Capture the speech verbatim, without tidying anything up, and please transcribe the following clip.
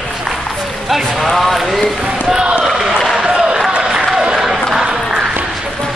Nice.